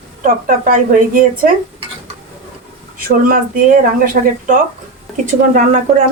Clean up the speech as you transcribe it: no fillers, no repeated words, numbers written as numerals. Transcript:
টকটা প্রায় হয়ে গিয়েছে। শোল মাছ দিয়ে রাঙ্গা শাকের টক কিছুক্ষণ রান্না করে।